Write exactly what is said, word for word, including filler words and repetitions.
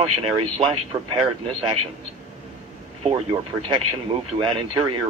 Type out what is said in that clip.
Precautionary slash preparedness actions. For your protection, move to an interior.